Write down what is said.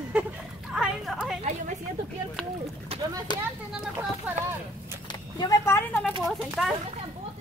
Ay, no, ay. Ay, yo me siento piel cool. Yo me siento y no me puedo parar. Yo me paro y no me puedo sentar. Yo me.